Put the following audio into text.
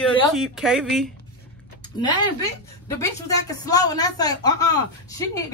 Keep KV. Nah, bitch. The bitch was acting slow, and I say, she need to.